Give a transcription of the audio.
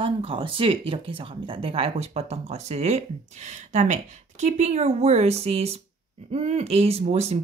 것을 이렇게 해석합니다. 내가 알고 싶었던 것을. 그다음에 keeping your words is most.